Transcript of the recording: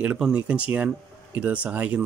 എളുപ്പം നീക്കം ചെയ്യാൻ ഇത് സഹായിക്കുന്നു.